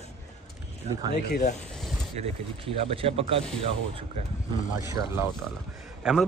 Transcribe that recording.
दिखाएं। खीरा। ये देखें जी, खीरा बच्चा पक्का खीरा हो चुका है माशाअल्लाह ताला। अहमद।